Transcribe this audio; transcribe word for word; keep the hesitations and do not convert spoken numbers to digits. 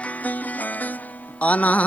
Ana.